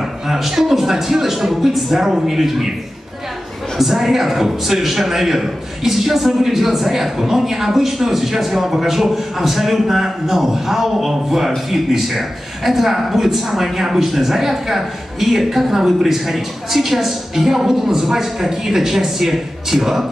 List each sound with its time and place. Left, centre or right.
0.3 s a man's voice: centre
3.7 s a man's voice: centre